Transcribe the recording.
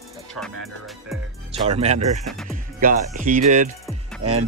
Got Charmander right there. Charmander got heated and